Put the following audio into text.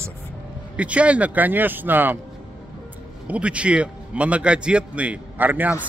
Печально, конечно, будучи многодетной армянской